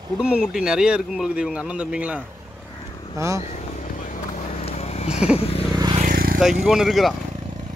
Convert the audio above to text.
குடும்பம் குட்டி நிறைய இருக்கும் பொழுது இவங்க அண்ணன் தம்பிங்களா. ஆ, இங்கே ஒன்று இருக்கிறான்.